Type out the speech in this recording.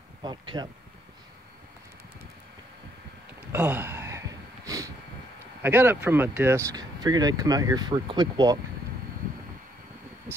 Bottle cap. I got up from my desk, figured I'd come out here for a quick walk.